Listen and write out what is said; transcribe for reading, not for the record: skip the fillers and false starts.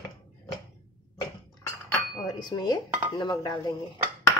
और इसमें ये नमक डाल देंगे।